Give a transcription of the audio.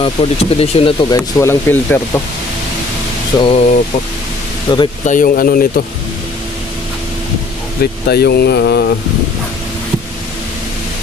Ford Expedition na to guys, walang filter to. So rekta yung ano nito. Rekta yung